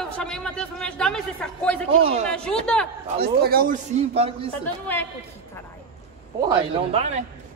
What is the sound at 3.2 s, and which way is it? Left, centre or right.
Speech, right.